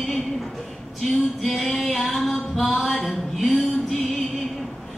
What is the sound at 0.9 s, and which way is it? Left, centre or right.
Female singing, centre.